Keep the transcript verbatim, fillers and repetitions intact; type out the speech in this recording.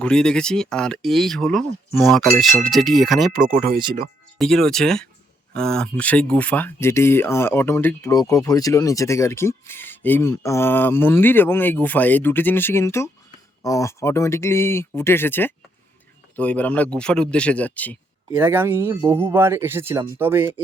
ঘুরিয়ে দেখেছি। আর এই হলো মহাকালেশ্বর, যেটি এখানে প্রকট হয়েছিল। এদিকে রয়েছে সেই গুফা, যেটি অটোমেটিক প্রকোপ হয়েছিল নিচে থেকে আর কি। এই মন্দির এবং এই গুফা, এই দুটি জিনিসই কিন্তু অটোমেটিকলি উঠে এসেছে। তো এবার আমরা গুফার উদ্দেশ্যে যাচ্ছি। এর আগে আমি বহুবার এসেছিলাম, তবে।